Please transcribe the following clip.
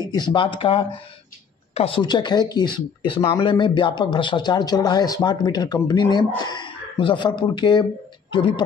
इस बात का सूचक है कि इस मामले में व्यापक भ्रष्टाचार चल रहा है। Smart meter company ने मुजफ्फरपुर के जो भी।